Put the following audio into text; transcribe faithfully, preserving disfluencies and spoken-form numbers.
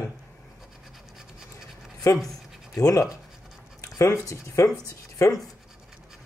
Die fünf, die hundert, fünfzig, die fünfzig, die fünf.